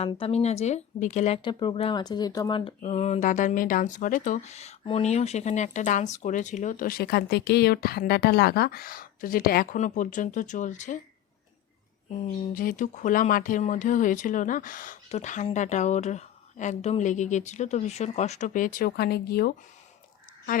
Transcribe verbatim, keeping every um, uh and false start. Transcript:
জানতামই না যে বিকেলে একটা প্রোগ্রাম আছে, যেহেতু আমার দাদার মেয়ে ডান্স করে, তো মনিও সেখানে একটা ডান্স করেছিল, তো সেখান থেকেই ওর ঠান্ডাটা লাগা, তো যেটা এখনও পর্যন্ত চলছে। যেহেতু খোলা মাঠের মধ্যে হয়েছিল না, তো ঠান্ডাটা ওর একদম লেগে গেছিলো, তো ভীষণ কষ্ট পেয়েছে ওখানে গিয়েও। আর।